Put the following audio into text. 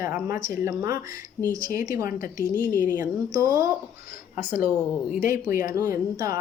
అమ్మ చెల్లమ్మ, నీ చేతి వంట తిని నేను ఎంతో అసలు ఇదైపోయాను, ఎంత.